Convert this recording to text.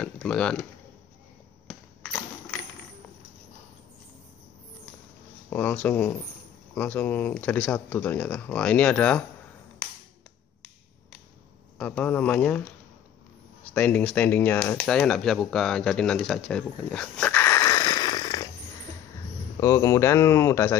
Teman-teman. Oh, langsung jadi satu ternyata. Wah, ini ada apa namanya, standingnya. Saya nggak bisa buka, jadi nanti saja bukanya. Oh, kemudian mudah saja.